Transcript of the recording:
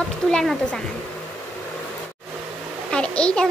তুলার মতো জামা। আর এইটা।